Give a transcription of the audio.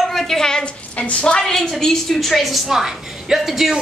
Over with your hands and slide it into these two trays of slime. You have to do